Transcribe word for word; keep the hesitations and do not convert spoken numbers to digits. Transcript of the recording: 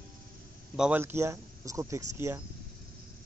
Bubble किया, उसको fix किया।